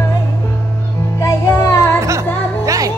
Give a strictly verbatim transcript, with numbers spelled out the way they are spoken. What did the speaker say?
กะยานสามี ยาย